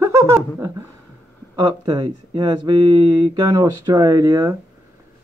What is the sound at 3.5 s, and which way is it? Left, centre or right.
Speech, centre.